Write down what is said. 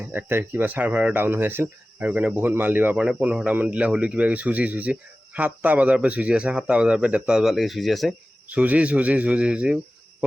1 তাৰিখ কিবা server down হৈ আছিল আৰু কাৰণে বহুত মাল দিব পৰা নাই। 15টামান দিলা হ'লেও কিবা কিবি চুজি চুজি 7টা বজাৰ পৰা চুজি আছে, 7টা বজাৰ পৰা 1:30 বজালৈকে চুজি আছে। Choosy choosy choosy choosy.